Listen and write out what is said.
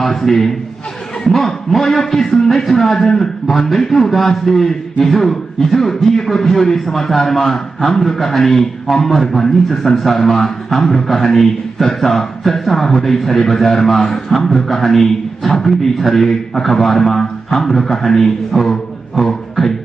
उदासले। म यो के सुन्दैछु राजन भन्दै थियो उदासले। हिजो हिजो दिएको थियो रे समाचारमा, हाम्रो कहानी अमर बन्नेछ संसारमा, हाम्रो कहानी चर्चा चर्चा हुँदैछ रे बजारमा, हाम्रो कहानी छापिँदैछ रे अखबारमा, हाम्रो कहानी हो खै।